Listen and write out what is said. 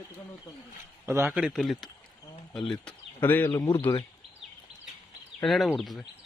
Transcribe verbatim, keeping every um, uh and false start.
ಅದು ಆ ಕಡೆ ಇತ್ತು, ಅಲ್ಲಿತ್ತು, ಅಲ್ಲಿತ್ತು. ಅದೇ ಎಲ್ಲ ಮುರಿದದೆ, ಹೆಣ ಮುರಿದದೆ.